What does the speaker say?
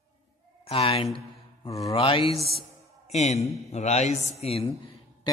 And rise in